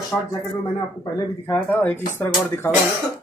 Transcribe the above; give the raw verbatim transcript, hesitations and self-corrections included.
Short jacket में मैंने आपको पहले भी दिखाया था, एक इस तरह का और दिखा रहा हूँ।